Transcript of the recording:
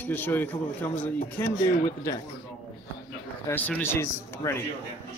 Going to show you a couple of combos that you can do with the deck as soon as she's ready.